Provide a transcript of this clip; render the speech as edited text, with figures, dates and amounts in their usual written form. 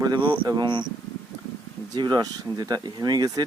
করে দেবো এবং জীবরস যেটা হিউমিক অ্যাসিড।